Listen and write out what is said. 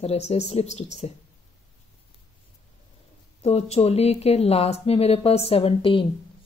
तरह से slip stitch से। तो चोली के लास्ट में मेरे पास 17।